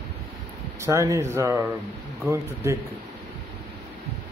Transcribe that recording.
Chinese are going to dig.